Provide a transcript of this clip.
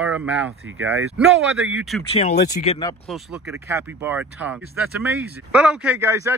mouth, you guys. No other YouTube channel lets you get an up-close look at a capybara tongue. That's amazing. But okay, guys, that